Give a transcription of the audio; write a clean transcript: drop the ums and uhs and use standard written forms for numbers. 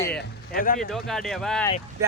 Happy ધોકા day ભાઈ.